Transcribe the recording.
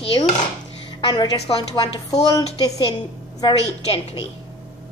Use, and we're just going to want to fold this in very gently.